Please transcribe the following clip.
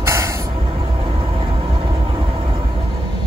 (no speech)